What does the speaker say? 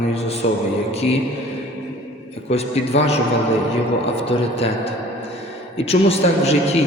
Ісусові, які якось підважували його авторитет. І чомусь так в житті.